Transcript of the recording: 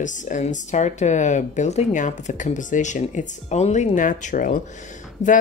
And start building up the composition, it's only natural that